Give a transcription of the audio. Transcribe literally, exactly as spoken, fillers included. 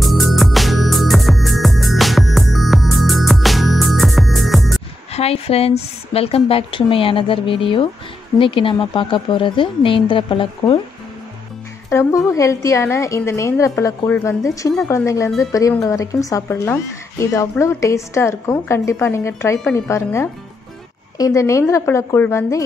Hi friends, welcome back to my another video. இன்றைக்கி நம்ம பார்க்க போகிறது நேந்திர பழக்கூழ். ரொம்பவும் ஹெல்த்தியான இந்த நேந்திர பழக்கூழ் வந்து சின்ன குழந்தைங்கலேருந்து பெரியவங்க வரைக்கும் சாப்பிடலாம். இது அவ்வளோ டேஸ்ட்டாக இருக்கும். கண்டிப்பாக நீங்கள் ட்ரை பண்ணி பாருங்கள். இந்த நேந்திர பழக்கூழ் வந்து